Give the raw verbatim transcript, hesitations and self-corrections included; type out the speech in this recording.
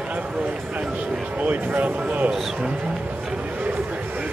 Admiral Ansley's Voyage Round the World.